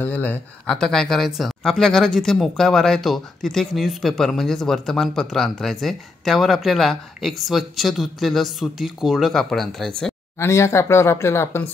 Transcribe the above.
झालेलं आहे. आता काय करायचं, आपल्या घरात जिथे मोकळा वारा येतो तिथे एक न्यूजपेपर म्हणजेच वर्तमानपत्र अंथरायचे. त्यावर आपल्याला एक स्वच्छ धुतलेलं सुती कोरडं कापड अंथरायचं आणि या कापडावर आपल्याला आपण